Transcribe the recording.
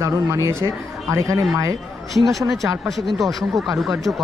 দারুণ মানিয়েছে। আর এখানে মায়ের সিংহাসনের চারপাশে কিন্তু অসংখ্য কারুকার্য।